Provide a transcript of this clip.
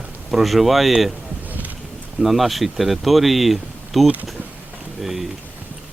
Проживає на нашій території тут.